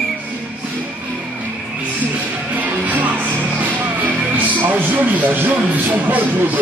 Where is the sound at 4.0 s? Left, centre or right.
Right.